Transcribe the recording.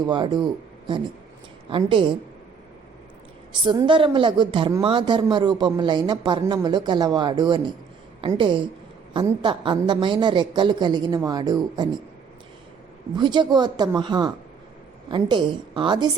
వాడు అని. అంటే సుందరములగు ధర్మాధర్మ రూపములైన పర్ణములు కలవాడు అని. అంటే అంత అందమైన రెక్కలు కలిగిన వాడు అని. భుజగోత్తమః అంటే ఆది.